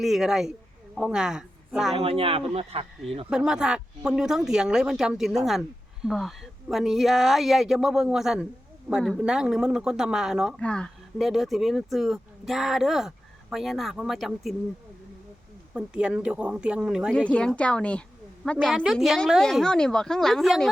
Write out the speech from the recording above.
ลี่ก็ได้เอางา แสดงว่าย่าเพิ่นมาทักดีเนาะ เพิ่นมาทักเพิ่นอยู่ทั้งเถียงเลยเพิ่นจำศีลทั้งหัน บ่ วันนี้ยายยายจะมาเบิ่งว่าซั่นบัดนี้นางนึงมันเป็นคนธรรมะเนาะ ค่ะ เดี๋ยวเดี๋ยวสิไปซื้อยาเด้อพญานาคมันมาจำศีลเพิ่นเตียนเจ้าของเตียงมันนี่ว่า อยู่เถียงเจ้านี่ มา แม่นอยู่เถียงเลย เถียงเฮานี่บ่ข้างหลังเฮานี่